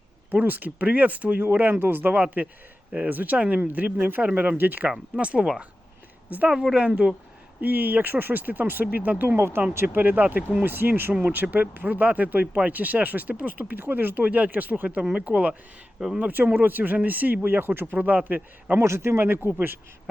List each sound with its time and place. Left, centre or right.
0.3 s speech: right
1.7 s speech: right
2.2 s speech: right
3.3 s speech: right
3.6 s speech: right
5.1 s speech: right
7.6 s speech: right
15.1 s speech: right
16.1 s speech: right
18.8 s speech: right